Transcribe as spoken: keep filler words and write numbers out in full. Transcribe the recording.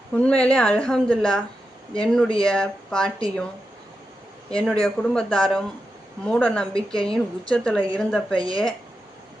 உண்மையிலே அல்ஹம்துலில்லாஹ், என்னுடைய பாட்டியும் என்னுடைய குடும்பத்தாரும் மூட நம்பிக்கையின் உச்சத்தில் இருந்தப்பயே.